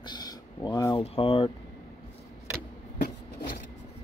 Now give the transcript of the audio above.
Wild Heart.